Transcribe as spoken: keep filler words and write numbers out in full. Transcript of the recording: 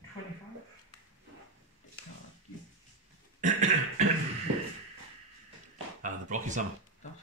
Twenty-five. Uh, the Brockie Summer.